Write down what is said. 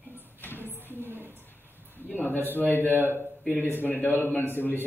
This period. You know, that's why the period is going to development civilization.